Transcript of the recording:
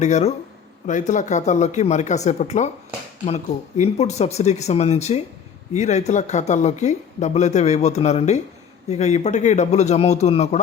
గారు రైతుల ఖాతాల్లోకి మరి కాసేపట్లో మనకు ఇన్పుట్ సబ్సిడీకి సంబంధించి ఈ రైతుల ఖాతాల్లోకి డబ్బులు అయితే వేయబోతున్నారండి. ఇక ఇప్పటికే డబ్బులు జమ అవుతున్నా కూడా.